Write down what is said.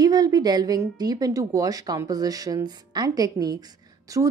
We will be delving deep into gouache compositions and techniques through